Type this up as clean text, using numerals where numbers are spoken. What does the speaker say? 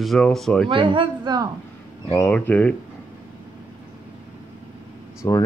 Giselle, so I can. My head's down. Oh, okay. So we're